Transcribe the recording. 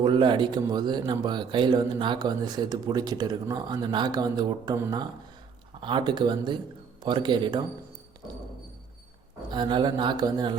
உள்ளே அடிக்கும்போது நம்ம கையில் வந்து நாக்கை வந்து சேர்த்து பிடிச்சிட்டு இருக்கணும். அந்த நாக்கை வந்து விட்டோம்னா ஆட்டுக்கு வந்து புறக்கேறிடும். அதனால் நாக்கை வந்து நல்லா.